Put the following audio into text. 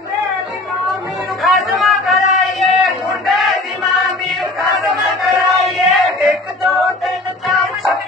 दी मामी नूं खसम कराइए, मुंडे दी मामी नूं खसम कराइए। 1 2 3 4।